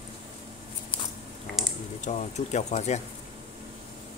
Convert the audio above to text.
Đó, mình sẽ cho chút keo khóa gen.